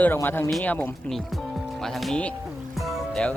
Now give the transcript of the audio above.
ดินออกมาทางนี้ครับผมนี่ มาทางนี้ แล้ว